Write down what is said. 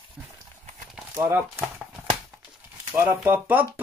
Para.